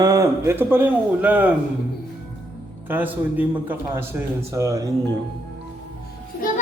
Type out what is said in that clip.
Ito pala yung ulam. Kaso hindi magkakasya yan sa inyo. Sige.